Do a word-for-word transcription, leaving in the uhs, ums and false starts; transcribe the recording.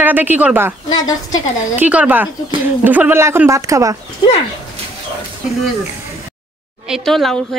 টাকা দিয়ে কি করবা? না, দশ টাকা দাও। কি করবা? দুপুরবেলা এখন ভাত খাবা? না। এই তো লাউ হয়ে।